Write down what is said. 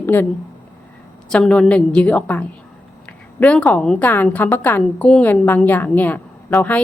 เงิน จำนวนหนึ่งยื้อออกไป เรื่องของการค้ำประกันกู้เงินบางอย่างเนี่ยเราให้